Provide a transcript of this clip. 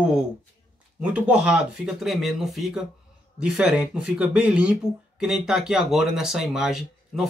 muito borrado, fica tremendo, não fica diferente, não fica bem limpo, que nem está aqui agora nessa imagem, não.